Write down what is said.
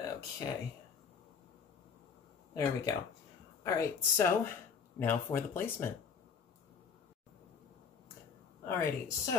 Okay. There we go. All right, so now for the placement. Alrighty, so